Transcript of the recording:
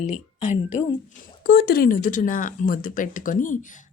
అంటూ కూతురి నుదుటిన ముద్దు పెట్టుకొని.